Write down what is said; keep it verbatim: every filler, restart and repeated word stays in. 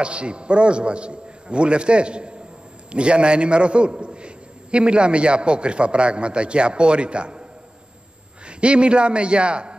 Πρόσβαση βουλευτές για να ενημερωθούν. Ή μιλάμε για απόκρυφα πράγματα και απόρριτα. Ή μιλάμε για